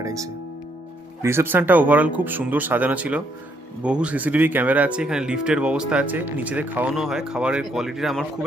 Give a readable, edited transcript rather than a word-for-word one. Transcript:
প্যারাডাইসে। রিসেপশনটা overall খুব সুন্দর সাজানো ছিল। বহু সিসিটিভি ক্যামেরা আছে, এখানে লিফটের ব্যবস্থা আছে, নিচেতে খাওয়ানো হয়। খাবারের কোয়ালিটিটা আমার খুব